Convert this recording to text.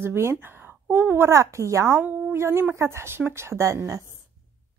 زوين وراقيه، ويعني ما كتحشمكش حدا الناس.